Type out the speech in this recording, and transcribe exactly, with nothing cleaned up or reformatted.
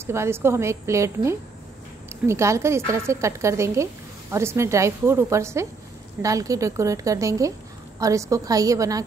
उसके बाद इसको हम एक प्लेट में निकाल कर इस तरह से कट कर देंगे और इसमें ड्राई फ्रूट ऊपर से डाल के डेकोरेट कर देंगे और इसको खाइए बना।